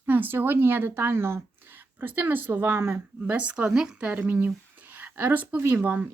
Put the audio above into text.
Сьогодні я детально, простими словами, без складних термінів, розповім вам,